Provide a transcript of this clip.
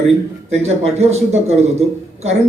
त्यांच्या पाठीवर सुद्धा करत होतो, कारण.